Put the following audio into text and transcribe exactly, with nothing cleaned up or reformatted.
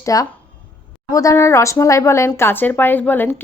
সাবুদানার রসমালাই বলেন, কাচের পায়েস বলেন।